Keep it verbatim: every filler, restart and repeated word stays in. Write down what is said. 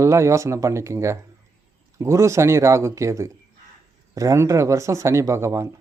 நல்லா யோசனை பண்ணிக்கோங்க. குரு சனி ராகு கேது ரெண்டரை வருஷம் சனி பகவான்.